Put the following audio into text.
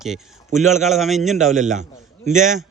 പുല്ല് വളക്കാനുള്ള സമയം ഇനി ഉണ്ടാവില്ലല്ലോ. എന്തേ?